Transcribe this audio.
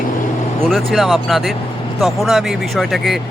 বলেছিলাম আপনাদের, তখনও আমি এই বিষয়টাকে